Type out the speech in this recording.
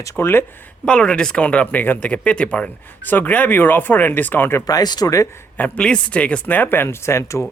করলে ভালোটা ডিসকাউন্ট আপনি এখান থেকে পেতে পারেন। So grab your offer and discounted price today and please take a snap and send to.